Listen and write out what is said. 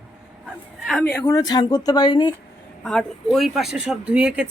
আমি এখনও স্নান করতে পারিনি। আর ওই পাশে সব ধুয়ে কেচে।